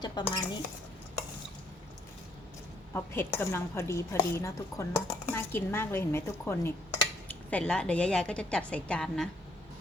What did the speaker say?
จะประมาณนี้ เอาเผ็ดกำลังพอดีพอดีเนาะทุกคนเนาะ น่ากินมากเลยเห็นไหมทุกคนนี่ เสร็จแล้วเดี๋ยวยายๆก็จะจัดใส่จานนะ